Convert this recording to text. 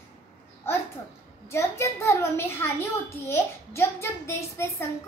अर्थ, जब जब धर्म में हानि होती है, जब जब देश में संकट।